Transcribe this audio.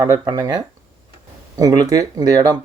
Contact பண்ணுங்கள். உங்களுக்கு இந்த இடம்.